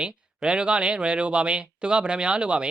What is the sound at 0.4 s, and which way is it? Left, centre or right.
Speech, right.